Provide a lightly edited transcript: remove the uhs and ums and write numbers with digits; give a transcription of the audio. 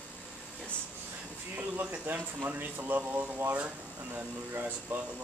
Yes. If you look at them from underneath the level of the water and then move your eyes above the